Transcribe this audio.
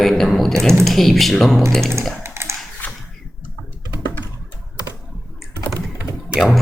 있는 모델은 K 입실론 모델입니다.